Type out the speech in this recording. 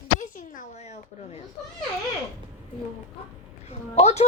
두 개씩 나와요, 그러면. 무섭네. 이거 볼까? 저.